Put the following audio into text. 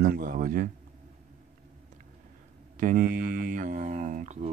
거야, 그지? Daniel.